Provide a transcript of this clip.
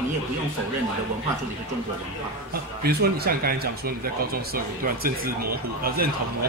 你也不用否认你的文化主体是中国文化。啊，比如说你像你刚才讲说你在高中的时候有一段政治模糊，认同模。